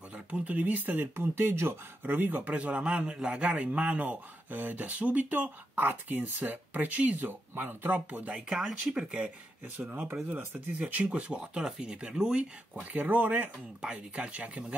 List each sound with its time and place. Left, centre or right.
0.1 s speech: right
1.1 s speech: right
2.0 s a man's voice: right
8.9 s speech: centre
9.8 s a man's voice: right
10.7 s speech: right
12.7 s a man's voice: right
13.7 s speech: right